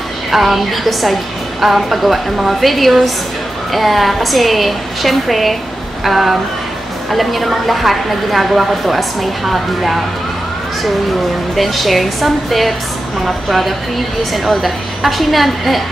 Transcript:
Dito sa paggawa ng mga videos. Kasi, syempre, alam niyo namang lahat na ginagawa ko to as my hobby lang. So, yun. Then, sharing some tips, mga product reviews, and all that. Actually,